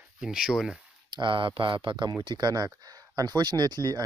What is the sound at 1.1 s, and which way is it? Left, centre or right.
Speech, right.